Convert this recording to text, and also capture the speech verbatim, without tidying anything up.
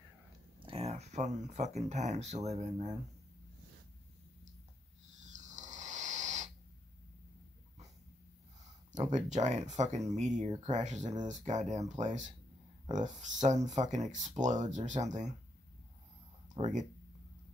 Yeah, fun fucking times to live in, man. I hope a giant fucking meteor crashes into this goddamn place. Or the sun fucking explodes or something. Or we get